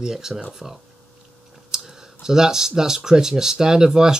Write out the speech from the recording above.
the XML file. So that's creating a standard